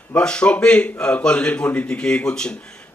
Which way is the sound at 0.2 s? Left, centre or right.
Centre.